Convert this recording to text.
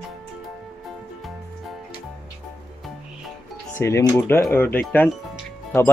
Selim burada ördekten tabak.